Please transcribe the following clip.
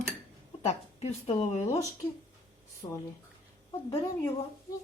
Отак, пів столової ложки солі. От беремо його і